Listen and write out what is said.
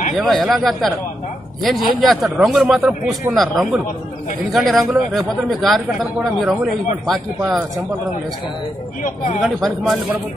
ఎలా చేస్తారు? ఏం చేస్తారు? రంగులు మాత్రం పూసుకున్నారు రంగులు. ఎందుకంటే రంగులు రేపొద్దున మీ కార్యకర్తలు కూడా మీ రంగులు వేసుకోండి, పార్టీ సింబల్ రంగులు వేసుకోండి. ఎందుకంటే పనికి మాలిన ప్రభుత్వం.